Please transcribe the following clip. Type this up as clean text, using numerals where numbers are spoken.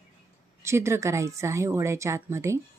छिद्र करायचं आहे ओळ्याच्या आतमध्ये.